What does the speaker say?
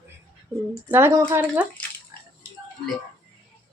দাদাকে মাখা আরেকবার। লে।